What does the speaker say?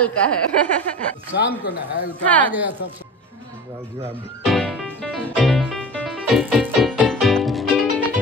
का है। शाम को ना है तो हाँ। आ गया सब।